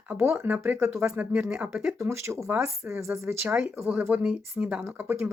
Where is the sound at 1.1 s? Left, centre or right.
Right.